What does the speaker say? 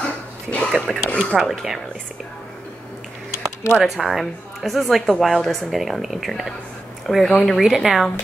If you look at the cover, you probably can't really see it. What a time. This is like the wildest I'm getting on the internet. We are going to read it now.